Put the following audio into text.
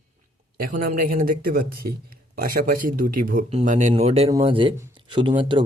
এখন আমরা এখানে দেখতে পাচ্ছি পাশাপাশি দুটি মানে নোডের মাঝে শুধুমাত্র।